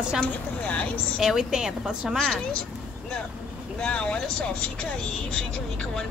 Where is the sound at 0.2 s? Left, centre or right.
Centre.